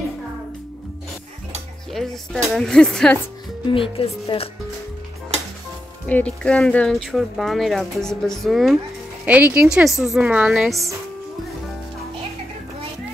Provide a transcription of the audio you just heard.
Ես ստեղ եմ նստած, միտը ստեղ։ Էրիկը այնտեղ ինչ-որ բաներ ա բզբզում։ Էրիկ, ինչ ես ուզում անես։